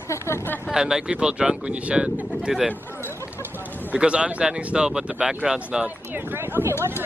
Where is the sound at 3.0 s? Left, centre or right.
Left.